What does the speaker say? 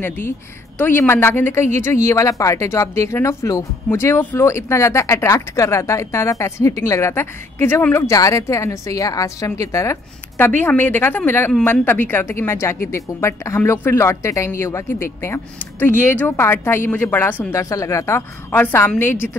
नदी। तो ये मंदाकिनी नदी का ये जो ये वाला पार्ट है जो आप देख रहे हैं ना फ्लो, मुझे वो फ्लो इतना ज़्यादा अट्रैक्ट कर रहा था, इतना ज़्यादा फैसिनेटिंग लग रहा था कि जब हम लोग जा रहे थे अनुसुईया आश्रम की तरफ तभी हमें ये देखा था, मेरा मन तभी करता कि मैं जाके देखूं, बट हम लोग फिर लौटते टाइम ये हुआ कि देखते हैं। तो ये जो पार्ट था ये मुझे बड़ा सुंदर सा लग रहा था और सामने जितना